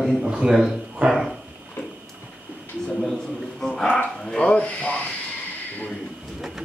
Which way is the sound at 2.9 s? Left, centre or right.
Centre.